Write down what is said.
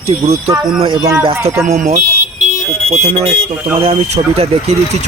একটি গুরুত্বপূর্ণ এবং ব্যস্ততম মোড়। প্রথমে তোমাদের আমি ছবিটা দেখিয়ে দিচ্ছি।